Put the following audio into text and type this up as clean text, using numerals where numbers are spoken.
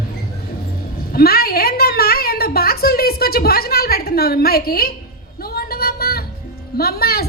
అమ్మా ఏందమ్మా, ఏందో బాక్సులు తీసుకొచ్చి భోజనాలు పెడుతున్నావు అమ్మాయికి? నువ్వు ఉండవమ్మా, మా అమ్మాయి.